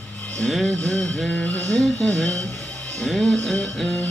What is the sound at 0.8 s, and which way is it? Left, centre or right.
Music, left.